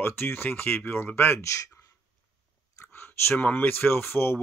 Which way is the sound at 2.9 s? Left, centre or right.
Left.